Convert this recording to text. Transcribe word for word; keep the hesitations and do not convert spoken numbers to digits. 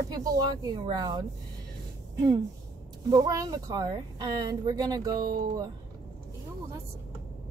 People walking around. But we're in the car and we're gonna go. Ew, that's.